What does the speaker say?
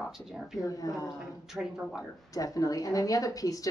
Oxygen or pure whatever, like trading for water. Definitely. And then the other piece,